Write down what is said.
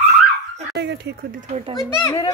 ठीक खुद ही थोड़ा टाइम मेरा।